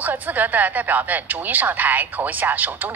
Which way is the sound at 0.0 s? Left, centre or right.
Right.